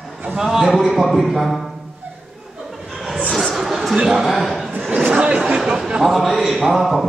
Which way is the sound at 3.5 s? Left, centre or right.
Centre.